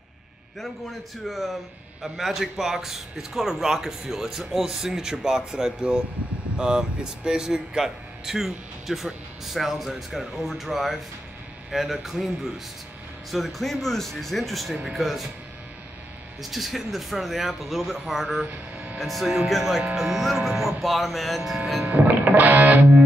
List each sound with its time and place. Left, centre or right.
1.2 s a man's voice: centre
13.3 s speech: centre
16.4 s speech: centre
21.8 s music: right